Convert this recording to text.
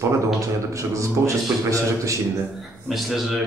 Dołączenia do pierwszego zespołu, czy spodziewałeś się, że ktoś inny? Myślę, że